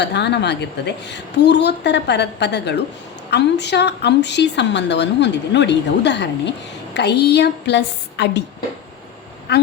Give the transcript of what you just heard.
ಪ್ರಧಾನವಾಗಿರ್ತದೆ. ಪೂರ್ವೋತ್ತರ ಪದಗಳು ಅಂಶ ಅಂಶಿ ಸಂಬಂಧವನ್ನು ಹೊಂದಿದೆ. ನೋಡಿ, ಈಗ ಉದಾಹರಣೆ, ಕೈಯ ಪ್ಲಸ್ ಅಡಿ.